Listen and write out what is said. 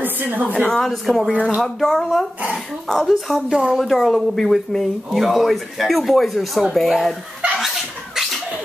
And I'll just come over here and hug Darla. I'll just hug Darla. Darla will be with me. You boys are so bad.